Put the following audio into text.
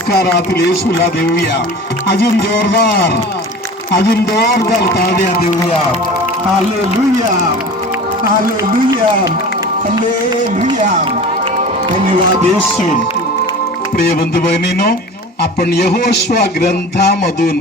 नमस्कारातील येशूला देऊया. अजून जोरदार, अजून जोरदार टाळ्या देऊया. Hallelujah, hallelujah, hallelujah. धन्यवाद येशू. प्रिय बंधू भगिनीनो, आपण यहोशवा ग्रंथामधून.